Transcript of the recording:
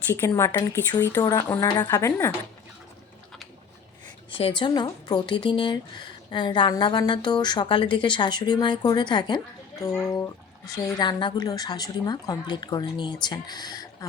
Chicken mutton কিছুই তো ওনারা খাবেন না। সেজন্য প্রতিদিনের রান্নাবান্না তো সকালের দিকে শাশুড়ি মাই করে থাকেন, তো সেই রান্নাগুলো শাশুড়ি মা কমপ্লিট করে নিয়েছেন।